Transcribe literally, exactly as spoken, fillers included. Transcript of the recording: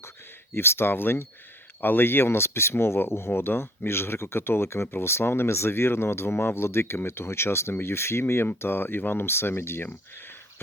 І вставлень. Але є у нас письмова угода між греко-католиками і православними, завірена двома владиками тогочасними, Єфімієм та Іваном Семедієм.